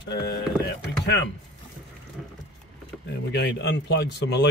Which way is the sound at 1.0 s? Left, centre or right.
Left.